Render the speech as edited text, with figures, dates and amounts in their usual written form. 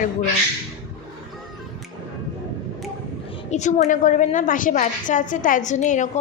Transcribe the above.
গুঁড়ো। কিছু মনে করবেন না, পাশে বাচ্চা আছে তাই জন্য এরকম।